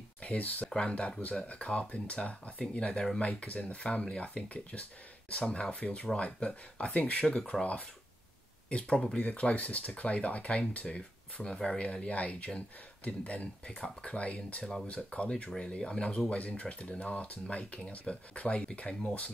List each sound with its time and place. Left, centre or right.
0.2 s speech: left
8.6 s speech: left
11.4 s speech: centre